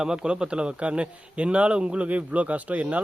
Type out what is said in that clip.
குழப்பத்தில் உக்காந்து என்னால் உங்களுக்கு இவ்வளோ கஷ்டம், என்னால்.